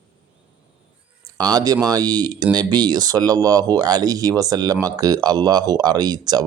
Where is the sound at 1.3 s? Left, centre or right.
Centre.